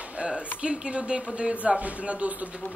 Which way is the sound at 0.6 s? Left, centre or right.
Right.